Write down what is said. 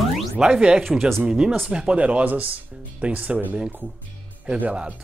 Live action de As Meninas Superpoderosas tem seu elenco revelado.